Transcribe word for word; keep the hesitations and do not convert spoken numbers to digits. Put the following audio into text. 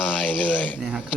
ายเลย เนี่ยฮะ